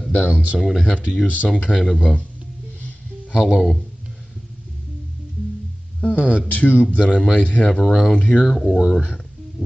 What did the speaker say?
Down. So I'm going to have to use some kind of a hollow tube that I might have around here, or